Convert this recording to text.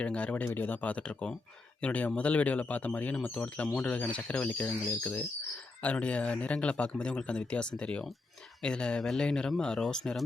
கிழங்கு அறுவடை வீடியோ தான் பார்த்துட்ருக்கோம். இதனுடைய முதல் வீடியோவில் பார்த்த மாதிரியே நம்ம தோட்டத்தில் 3 வகையான சக்கரவள்ளி கிழங்குகள் இருக்குது. அதனுடைய நிறங்களை பார்க்கும்போதே உங்களுக்கு அந்த வித்தியாசம் தெரியும். இதில் வெள்ளை நிறம், ரோஸ் நிறம்,